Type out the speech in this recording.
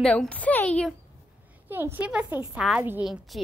Não sei. Gente, se vocês sabem, gente,